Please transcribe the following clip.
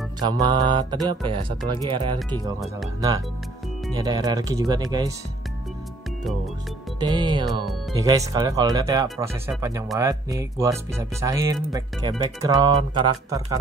Sama tadi apa ya? Satu lagi RRQ kalau nggak salah. Nah, ini ada RRQ juga nih guys. Tuh, damn. Nih guys, kalian kalau lihat ya prosesnya panjang banget nih. Gua harus pisah-pisahin kayak background, karakter.